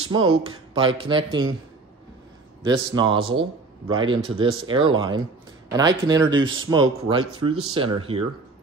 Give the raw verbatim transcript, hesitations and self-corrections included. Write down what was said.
Smoke by connecting this nozzle right into this airline, and I can introduce smoke right through the center here.